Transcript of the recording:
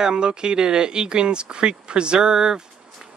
I'm located at Egan's Creek Preserve.